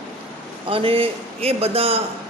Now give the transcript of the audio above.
અને એ બધા.